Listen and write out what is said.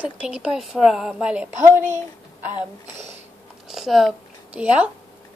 Like Pinkie Pie from My Little Pony. So yeah.